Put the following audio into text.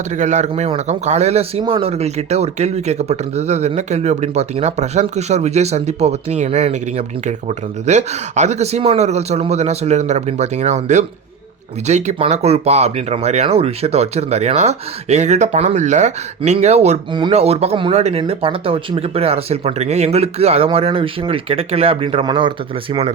பார்த்துருக்க எல்லாருக்குமே வணக்கம். காலையில் சீமானவர்கள் கிட்ட ஒரு கேள்வி கேட்கப்பட்டிருந்தது. அது என்ன கேள்வி அப்படின்னு பார்த்தீங்கன்னா, பிரசாந்த் கிஷோர் விஜய் சந்திப்பை பற்றி நீங்கள் என்ன நினைக்கிறீங்க அப்படின்னு கேட்கப்பட்டிருந்தது. அதுக்கு சீமானவர்கள் சொல்லும்போது என்ன சொல்லியிருந்தார் அப்படின்னு பார்த்தீங்கன்னா வந்து, விஜய்க்கு பணக்கொழுப்பா அப்படின்ற மாதிரியான ஒரு விஷயத்த வச்சுருந்தார். ஏன்னா எங்ககிட்ட பணம் இல்லை, நீங்கள் ஒரு பக்கம் முன்னாடி நின்று பணத்தை வச்சு மிகப்பெரிய அரசியல் பண்ணுறீங்க, எங்களுக்கு அதை மாதிரியான விஷயங்கள் கிடைக்கல அப்படின்ற மன வருத்தத்தில் சீமான்.